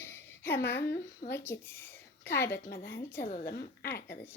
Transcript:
Hemen vakit kaybetmeden çalalım arkadaşım.